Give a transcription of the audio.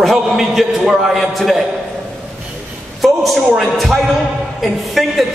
For helping me get to where I am today. Folks who are entitled and think that